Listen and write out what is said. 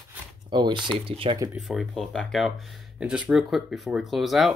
Always safety check it before we pull it back out. And just real quick before we close out,